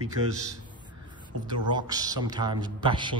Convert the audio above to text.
because of the rocks sometimes bashing.